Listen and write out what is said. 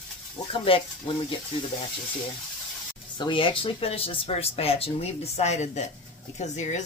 We'll come back when we get through the batches here. So we actually finished this first batch, and we've decided that because there is